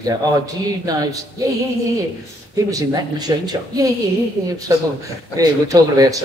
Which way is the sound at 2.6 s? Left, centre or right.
Centre.